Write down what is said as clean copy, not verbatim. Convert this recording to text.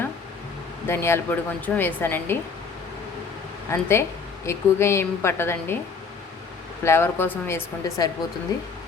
ధనియాల పొడి కొంచెం వేసానండి. అంతే, ఎక్కువగా ఏమి పట్టదండి. ఫ్లేవర్ కోసం వేసుకుంటే సరిపోతుంది.